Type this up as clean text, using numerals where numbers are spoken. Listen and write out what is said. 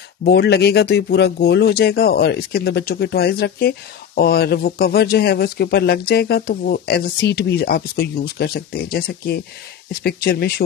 Board लगेगा तो ये पूरा गोल हो जाएगा और इसके अंदर बच्चों के टॉयज रख के और वो कवर जो है वो इसके ऊपर लग जाएगा, तो वो as a seat भी आप इसको यूज कर सकते हैं, जैसा कि इस पिक्चर में शो।